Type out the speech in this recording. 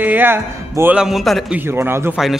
Ya, bola muntah. Wih, Ronaldo final.